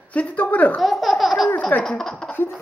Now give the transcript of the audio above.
Zit het op mijn rug? Ga eens kijken. Zit het?